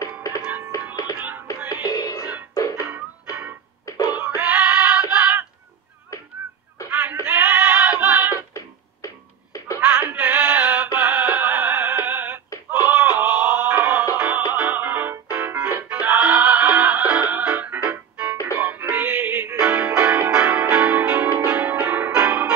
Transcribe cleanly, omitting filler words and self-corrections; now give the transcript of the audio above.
Just wanna praise you forever and ever and ever for all you've done for me.